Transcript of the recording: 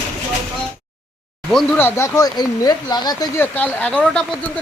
বন্ধুরা দেখো, এই নেট লাগাতে গিয়ে কাল 11টা পর্যন্ত।